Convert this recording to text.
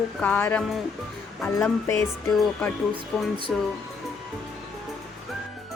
కారము, అల్లం పేస్ట్ ఒక 2 స్పూన్స్.